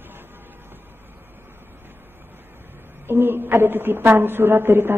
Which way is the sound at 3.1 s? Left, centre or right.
Right.